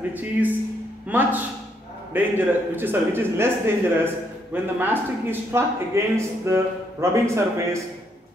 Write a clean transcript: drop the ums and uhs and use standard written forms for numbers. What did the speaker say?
Which is much dangerous, which is less dangerous when the matchstick is struck against the rubbing surface.